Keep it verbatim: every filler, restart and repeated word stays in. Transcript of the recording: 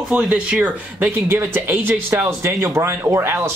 Hopefully this year they can give it to A J Styles, Daniel Bryan, or Aleister.